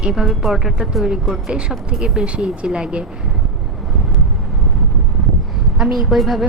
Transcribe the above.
এভাবে পরোটাটা তৈরি করতে সব থেকে বেশি ইজি লাগে। আমি একইভাবে।